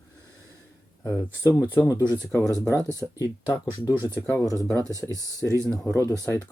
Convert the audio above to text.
Всьому цьому дуже цікаво розбиратися, і також дуже цікаво розбиратися із різного роду.